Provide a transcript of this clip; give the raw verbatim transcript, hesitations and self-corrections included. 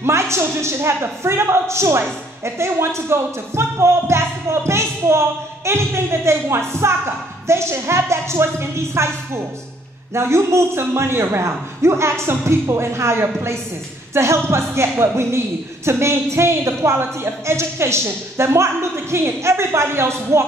My children should have the freedom of choice if they want to go to football, basketball, baseball, anything that they want, soccer. They should have that choice in these high schools. Now you move some money around. You ask some people in higher places to help us get what we need to maintain the quality of education that Martin Luther King and everybody else walked.